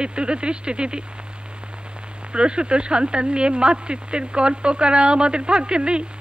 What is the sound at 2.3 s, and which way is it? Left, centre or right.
Speech, right.